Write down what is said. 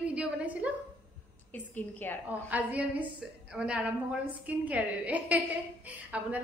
ভিডিঅ' বনাইছিলোঁ? Skin care. অঁ, আজি আমি মানে আৰম্ভ কৰিম স্কিন কেয়াৰেৰে। আপোনালোকে।